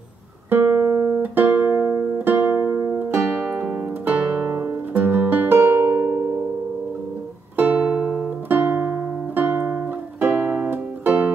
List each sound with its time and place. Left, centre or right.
0.5 s music: right
7.5 s music: right